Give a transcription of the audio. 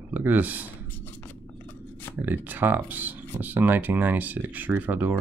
Look at this. At the Topps. This is 1996 Shareef Abdur.